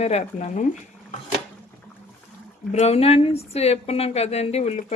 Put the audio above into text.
వేస్తున్నాను. Brown onions వేపుకున్నాం కదండి, ఉల్లిపాయ.